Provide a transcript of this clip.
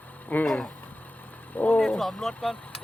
โอ้ ผมได้ซ่อมรถก่อน